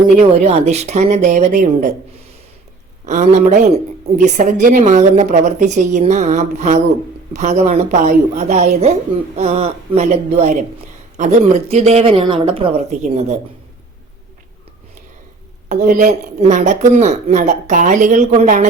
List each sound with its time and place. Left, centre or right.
0.2 s a woman's voice: right
3.1 s a woman's voice: right
15.7 s speech: right